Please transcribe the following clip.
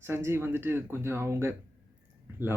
சஞ்சய் வந்துட்டு கொஞ்சம் அவங்க.